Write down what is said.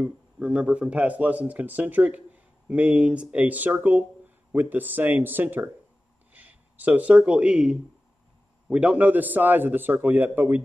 Remember from past lessons, concentric means a circle with the same center. So circle E, we don't know the size of the circle yet, but we